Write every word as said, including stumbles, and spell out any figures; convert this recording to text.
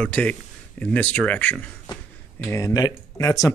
Rotate in this direction. And that, that's something.